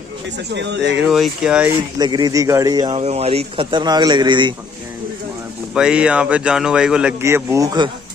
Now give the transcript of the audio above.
देख रहे हो भाई क्या ही लग रही थी गाड़ी यहाँ पे हमारी, खतरनाक लग रही थी भाई। यहाँ पे जानू भाई को लग गई है भूख।